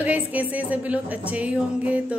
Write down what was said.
तो गाइस कैसे सभी लोग अच्छे ही होंगे। तो।